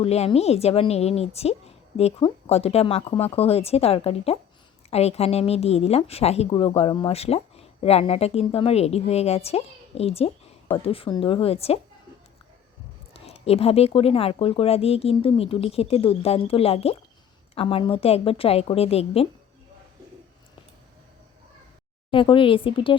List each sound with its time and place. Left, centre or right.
0.0 s speech: left
13.1 s speech: left
22.1 s speech: centre